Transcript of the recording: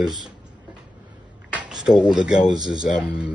Stole all the girls'